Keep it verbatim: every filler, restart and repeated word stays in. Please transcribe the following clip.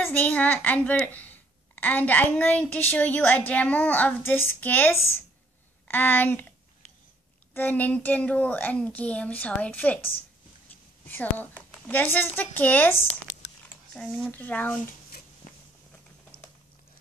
Is Neha and we're and I'm going to show you a demo of this case and the Nintendo and games, how it fits. So this is the case, turning it around.